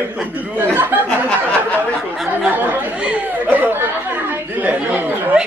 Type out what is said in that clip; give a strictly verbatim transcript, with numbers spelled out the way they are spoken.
Dulu. Relax dulu.